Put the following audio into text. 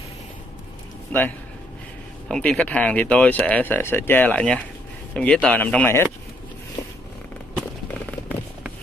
Đây, thông tin khách hàng thì tôi sẽ che lại nha. Trong giấy tờ nằm trong này hết.